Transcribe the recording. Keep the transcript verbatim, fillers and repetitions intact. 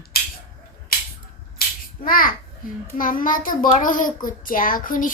মা, মাম্মা তো বড় হয়ে করছে, এখনই।